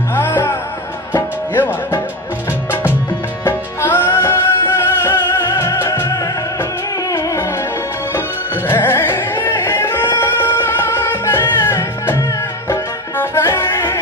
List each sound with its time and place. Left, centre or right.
0.1 s music: left
3.4 s music: left
8.6 s music: left